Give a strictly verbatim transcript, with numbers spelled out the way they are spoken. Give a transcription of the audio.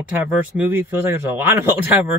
Multiverse movie. It feels like there's a lot of multiverse.